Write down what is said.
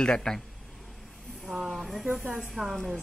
That time. MetroCast.com is.